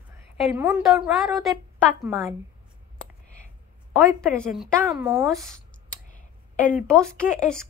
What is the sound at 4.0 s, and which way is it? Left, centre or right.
A woman's voice, centre.